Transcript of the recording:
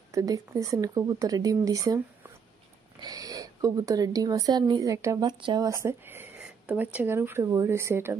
তো দেখতেছেন কবুতরে ডিম দিছে, কবুতরের ডিম আছে আর নিচে একটা বাচ্চাও আছে। তো বাচ্চাটার উপরে বই রয়েছে, এটা।